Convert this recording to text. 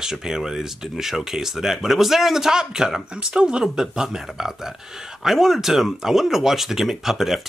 Japan where they just didn't showcase the deck, but it was there in the top cut. I'm still a little bit butt mad about that. I wanted to watch the Gimmick Puppet.